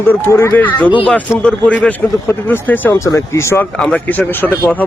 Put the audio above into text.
সুন্দর পরিবেশ, যদিও বা সুন্দর পরিবেশ, কিন্তু ক্ষতিগ্রস্ত হয়েছে অঞ্চলের কৃষক। আমরা কৃষকের সাথে কথা।